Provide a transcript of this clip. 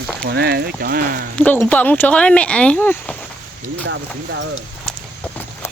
Koj kuv pom tshuav qhov me me.